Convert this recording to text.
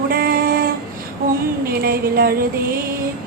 உம் நினைவில் அழுதேன்.